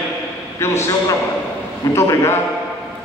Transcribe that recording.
pelo seu trabalho. Muito obrigado.